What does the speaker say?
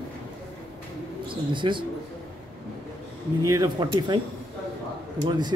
So this is, we needed a 45 because this